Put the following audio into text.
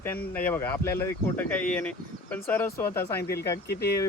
त्यांना हे बघा, आपल्याला खोटं काही हे नाही, पण सर स्वतः सांगतील का किती.